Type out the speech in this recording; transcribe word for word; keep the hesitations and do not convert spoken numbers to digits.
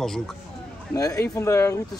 Invalshoek. Nee, een van de routes.